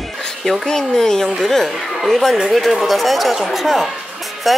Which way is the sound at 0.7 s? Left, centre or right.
Centre.